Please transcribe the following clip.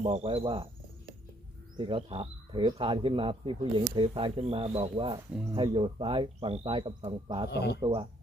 บอกไว้ว่า ที่เขาถือพานขึ้นมาที่ผู้หญิงถือพานขึ้นมาบอกว่าให้อยู่ซ้ายฝั่งซ้ายกับฝั่งขวาสองตัว